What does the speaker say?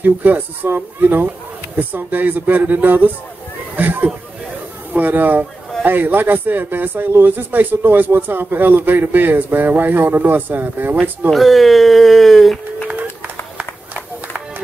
Few cuts or something, you know, because some days are better than others. But, hey, like I said, man, St. Louis, just make some noise one time for Elevator Men's, man, right here on the north side, man. Make some noise. Hey.